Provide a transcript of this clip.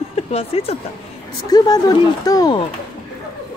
忘れちゃった。つくば鶏と。